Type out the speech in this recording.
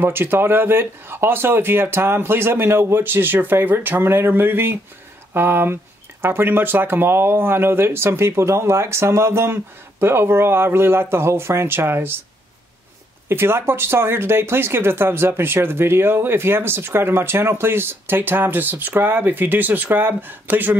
What you thought of it. Also, if you have time, please let me know which is your favorite Terminator movie. I pretty much like them all. I know that some people don't like some of them, but overall, I really like the whole franchise. If you like what you saw here today, please give it a thumbs up and share the video. If you haven't subscribed to my channel, please take time to subscribe. If you do subscribe, please remember